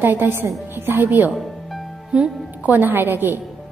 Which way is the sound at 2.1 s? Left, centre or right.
Right.